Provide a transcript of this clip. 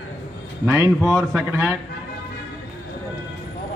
9-4 second hand.